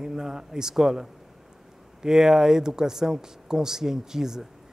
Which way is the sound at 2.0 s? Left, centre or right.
Centre.